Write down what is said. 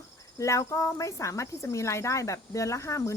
แล้วก็ไม่สามารถที่จะมีรายได้แบบเดือนละ50,000